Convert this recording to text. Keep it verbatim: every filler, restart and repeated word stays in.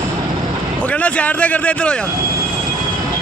वो कहना साइड से करते, इधर हो जा।